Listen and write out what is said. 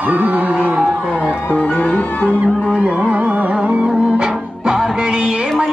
നിന്നെ കാത്തു നിൽക്കുന്നു ഞാൻ. മാർഗഴിയേ.